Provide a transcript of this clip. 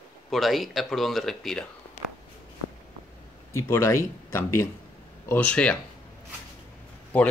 Por ahí es por donde respira. Y por ahí también. O sea, por